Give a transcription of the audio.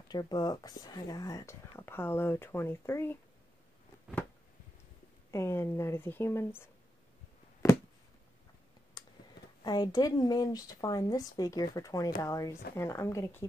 Books. I got Apollo 23 and Night of the Humans. I did manage to find this figure for $20, and I'm going to keep